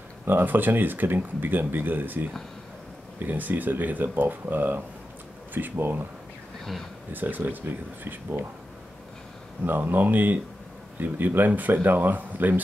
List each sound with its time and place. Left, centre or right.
0.2 s speech: right
7.1 s speech: right
9.7 s speech: right